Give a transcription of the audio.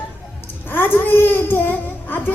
आज मी इथे आपल्या.